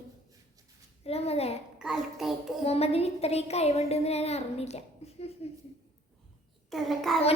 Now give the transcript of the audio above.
അല്ല മുഹമ്മദേ, മുഹമ്മദിന് ഇത്രയും കഴിവുണ്ടെന്ന് ഞാൻ അറിഞ്ഞില്ല.